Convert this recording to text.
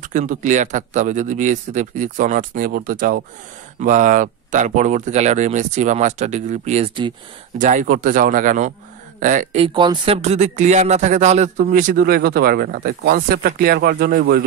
কিন্তু ক্লিয়ার থাকতে হবে। যদি বিএসসিতে ফিজিক্স অনার্স নিয়ে পড়তে চাও বা তার পরবর্তীকালে আর এমএসসি বা মাস্টার ডিগ্রি, পিএইচডি যাই করতে চাও না কেন, এই কনসেপ্ট যদি ক্লিয়ার না থাকে তাহলে তুমি বেশি দূর এগোতে পারবে না। তাই কনসেপ্টটা ক্লিয়ার করার জন্য এই বইগুলো।